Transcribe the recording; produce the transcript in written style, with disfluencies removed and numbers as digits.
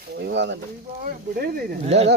ഇല്ല.